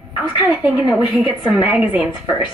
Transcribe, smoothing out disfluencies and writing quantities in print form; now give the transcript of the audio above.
I was kind of thinking that we could get some magazines first.